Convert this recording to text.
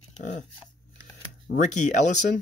Riki Ellison.